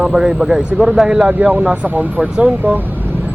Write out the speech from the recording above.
Bagay-bagay. Siguro dahil lagi ako nasa comfort zone ko.